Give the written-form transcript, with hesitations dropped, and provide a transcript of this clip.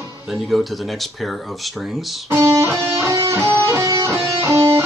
Then you go to the next pair of strings.